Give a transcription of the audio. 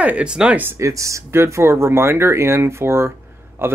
It's nice. It's good for a reminder and for other